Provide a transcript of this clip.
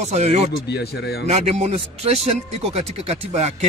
Yoyote na demonstration iko katika katiba ya Kenya.